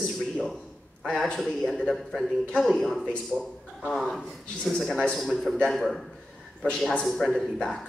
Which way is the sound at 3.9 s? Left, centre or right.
Centre.